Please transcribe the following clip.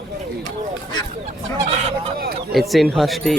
এই চীন হাঁসটি।